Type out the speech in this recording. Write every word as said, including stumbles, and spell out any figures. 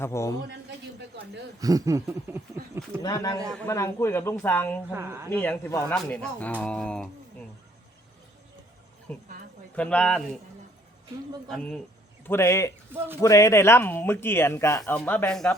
ครับผม โอ้นั้นก็ยืมไปก่อนเด้อ มานั่งมานั่งคุยกับลุงสางเพิ่นมีหยังสิเว้านำนี่นะ อ๋อ อืมเพิ่นว่าอันอันผู้ใดผู้ใดได้ล่ำเมื่อกี้อันก็เอามาแบ่งกับ